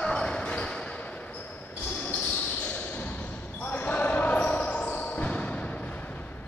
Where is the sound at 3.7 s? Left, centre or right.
Left.